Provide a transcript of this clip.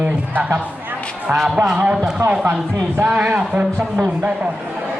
นะครับ หากว่าเฮาจะเข้ากั๋นสี่ห้าคนสักหมื่นได้ก่อ